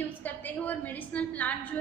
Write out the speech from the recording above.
Use करते हैं और मेडिसिनल प्लांट जो।